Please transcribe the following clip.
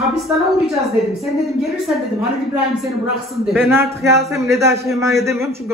Kabristan'a uğrayacağız dedim. Sen dedim gelirsen dedim Halil İbrahim seni bıraksın dedim. Ben artık Yasemin Eda Şeyma'ya demiyorum çünkü.